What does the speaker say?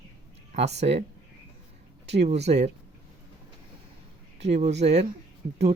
আছে ত্রিভুজের।